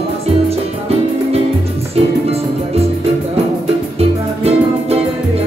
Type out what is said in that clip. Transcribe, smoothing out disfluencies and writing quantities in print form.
Bastante pra mim dizer que se houvesse perdão, pra mim não poderia.